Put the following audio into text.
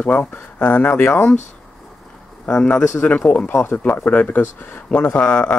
As well. Now the arms. Now this is an important part of Black Widow because one of her